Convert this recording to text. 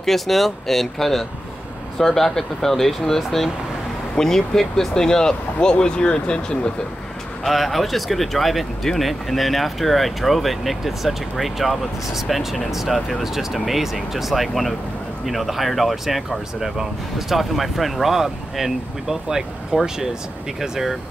Focus now and kind of start back at the foundation of this thing. When you picked this thing up, what was your intention with it? I was just going to drive it and dune it, and then after I drove it, Nick did such a great job with the suspension and stuff. It was just amazing, just like one of, you know, the higher dollar sand cars that I've owned. I was talking to my friend Rob, and we both like Porsches because they're